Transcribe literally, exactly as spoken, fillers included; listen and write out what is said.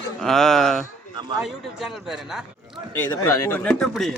ஆ. YouTube channel பேர் என்ன? ஏய், இதை. நெட்டப்படி.